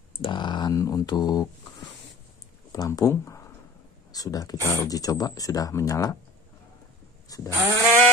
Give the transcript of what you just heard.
Dan untuk pelampung sudah kita uji coba, sudah menyala, sudah.